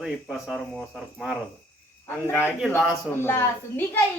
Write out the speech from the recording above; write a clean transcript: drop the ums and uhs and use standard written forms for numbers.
20,000 30,000 ಮಾರೋದು. ಹಂಗಾಗಿ loss. Loss ನಿಗಾ.